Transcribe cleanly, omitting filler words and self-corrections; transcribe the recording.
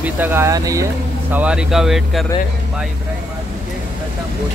अभी तक आया नहीं है, सवारी का वेट कर रहे हैं। भाई इब्राहिम आ चुके हैं।